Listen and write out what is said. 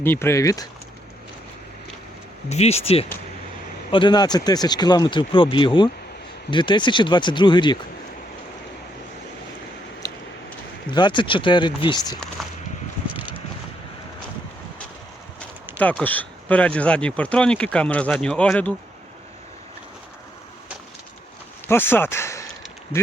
Привід. 211 тисяч кілометрів пробігу. 2022 рік. 24 200. Також передні, задні парктроніки, камера заднього огляду. Passat.